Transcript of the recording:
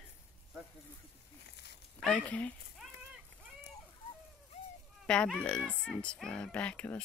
Okay. Babblers into the back of the